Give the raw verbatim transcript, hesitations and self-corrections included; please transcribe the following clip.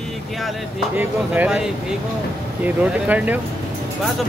क्या हाल है? ठीक हो ठीक हो, खैर। भाई, ठीक हो? ये रोटी खाने हो? बस।